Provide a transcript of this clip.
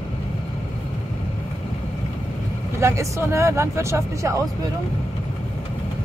Wie lang ist so eine landwirtschaftliche Ausbildung?